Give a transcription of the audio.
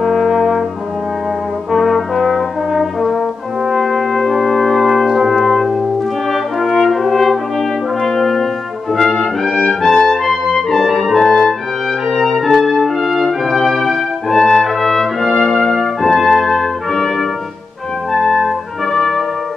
(no speech)